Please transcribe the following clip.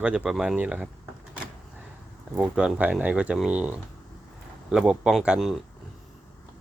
ก็จะประมาณนี้แหละครับ วงจรภายในก็จะมี ระบบป้องกัน